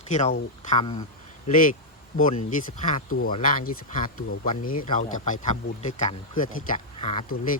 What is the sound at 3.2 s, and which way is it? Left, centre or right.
Speech, left.